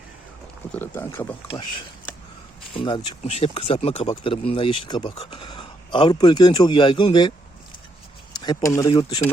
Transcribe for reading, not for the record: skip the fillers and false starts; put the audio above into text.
Burada da bir tane kabak var. Bunlar çıkmış. Hep kızartma kabakları. Bunlar yeşil kabak. Avrupa ülkelerinde çok yaygın ve hep onları yurt dışından.